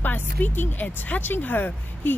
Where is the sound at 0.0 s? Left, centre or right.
Left.